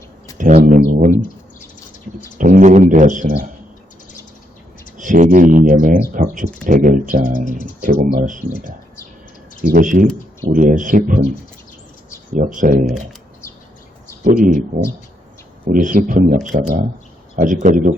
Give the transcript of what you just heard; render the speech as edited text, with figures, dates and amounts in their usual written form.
대한민국은 독립은 되었으나 세계 이념의 각축 대결장이 되고 말았습니다. 이것이 우리의 슬픈 역사의 뿌리이고 우리 슬픈 역사가 아직까지도.